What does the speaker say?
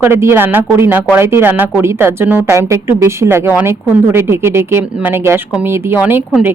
কুকারে দিয়ে রান্না করি না, কড়াইতেই রান্না করি, তার জন্য টাইমটা একটু বেশি লাগে। অনেকক্ষণ ধরে ঢেকে ঢেকে মানে গ্যাস কমিয়ে দিয়ে অনেকক্ষণ।